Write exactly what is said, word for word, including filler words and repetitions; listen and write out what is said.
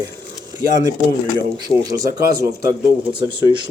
Я не пам'ятаю, я що вже заказував, так довго це все йшло.